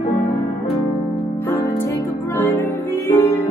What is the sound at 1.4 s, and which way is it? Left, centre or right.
Music, centre.